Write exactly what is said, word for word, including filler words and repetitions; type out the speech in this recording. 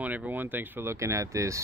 Everyone, thanks for looking at this.